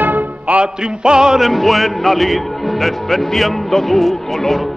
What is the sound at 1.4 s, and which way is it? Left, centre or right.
Speech, centre.